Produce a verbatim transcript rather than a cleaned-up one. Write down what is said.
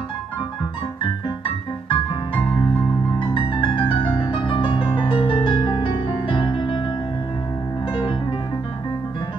(no speech)